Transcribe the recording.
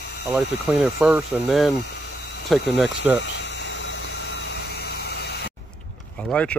I like to clean it first and then take the next steps. All right,